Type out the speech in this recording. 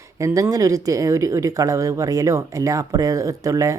എന്തെങ്കിലും ഒരു കളവ് പറയലോ, എല്ലാ അപ്പുറത്തുള്ള.